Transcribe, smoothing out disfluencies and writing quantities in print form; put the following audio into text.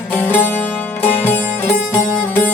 (no speech)